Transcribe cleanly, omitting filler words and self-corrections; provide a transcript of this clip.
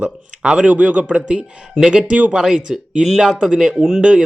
അവരെ ഉപയോഗപ്പെടുത്തി നെഗറ്റീവ് പറയിച്ച് ഇല്ലാത്തതിനെ ഉണ്ട്.